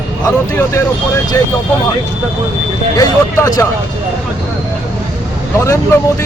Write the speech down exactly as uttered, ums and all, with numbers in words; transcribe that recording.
ভারতীয়দের ওপরে যে এই অপমান, এই অত্যাচার, নরেন্দ্র মোদী।